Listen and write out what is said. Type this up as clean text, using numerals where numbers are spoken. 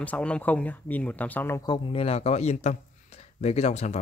18650 nhá, pin 18650 nên là các bạn yên tâm về cái dòng sản phẩm.